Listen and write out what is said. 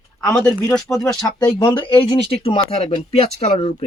আমাদের বৃহস্পতিবার সাপ্তাহিক বন্ধ, এই জিনিসটা একটু মাথায় রাখবেন। পেঁয়াজ কালারের উপরে।